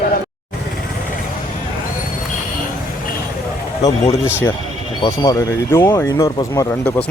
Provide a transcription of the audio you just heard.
எல்லாம் முடிஞ்சிச்சுங்க. பசுமாடு இதுவும் இன்னொரு பசுமாடு, ரெண்டு பசு.